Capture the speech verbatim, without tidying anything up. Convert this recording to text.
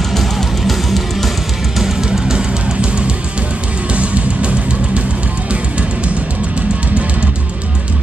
(no speech)